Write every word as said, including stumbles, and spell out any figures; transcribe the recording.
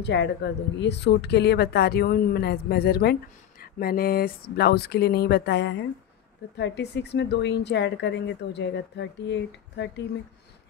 Add कर दूँगी। ये सूट के लिए बता रही हूँ मेज़रमेंट, मैंने ब्लाउज़ के लिए नहीं बताया है। तो थर्टी सिक्स में दो इंच ऐड करेंगे तो हो जाएगा thirty eight, thirty में।